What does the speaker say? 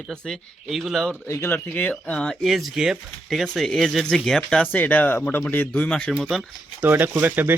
আছে এইগুলার থেকে এজ গ্যাপ, ঠিক আছে, এজের যে গ্যাপটা আছে এটা মোটামুটি 2 মাসের মতন। তো এটা খুব একটা বেশি।